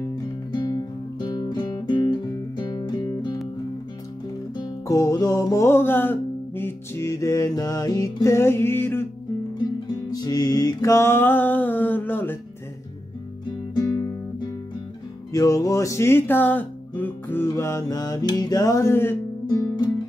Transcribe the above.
子供が道で泣いている。叱られて汚した服は涙で。